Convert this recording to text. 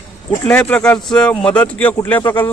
कुठल्याही प्रकारचं मदत किंवा कुठल्याही प्रकारचं.